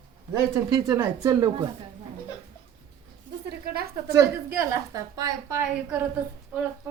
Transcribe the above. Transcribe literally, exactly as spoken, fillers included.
जायचं फियचं नाही, चल लवकर. दुसरीकडे असता तर चल. लगेच गेला असता, पाय पाय करतच पळत.